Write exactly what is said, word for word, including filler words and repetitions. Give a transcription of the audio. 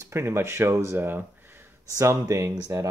Pretty much shows uh, some things that